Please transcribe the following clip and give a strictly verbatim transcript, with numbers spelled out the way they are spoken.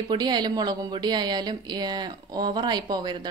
പൊടി ആയാലും മുളകും പൊടി ആയാലും ഓവറായി പോവരുത്.